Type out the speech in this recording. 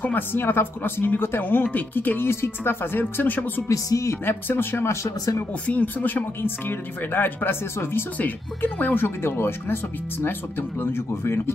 Como assim? Ela tava com o nosso inimigo até ontem. O que que é isso? O que que você tá fazendo? Por que você não chama o Suplicy, né? Por que você não chama a Sâmia Bomfim? Por que você não chama alguém de esquerda de verdade pra ser sua vice? Ou seja, porque não é um jogo ideológico, não é sobre ter um plano de governo e